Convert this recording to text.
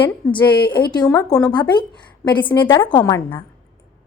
যে এই টিউমার কোনোভাবেই মেডিসিনের দ্বারা কমার না।